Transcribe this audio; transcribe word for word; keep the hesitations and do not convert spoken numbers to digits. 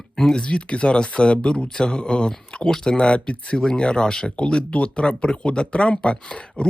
Звідки зараз е, беруться е, кошти на підсилення Раші, коли до тра- приходу Трампа?